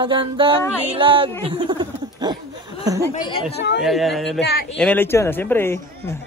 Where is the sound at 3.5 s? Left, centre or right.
Left.